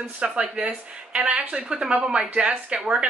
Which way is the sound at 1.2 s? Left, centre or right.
Right.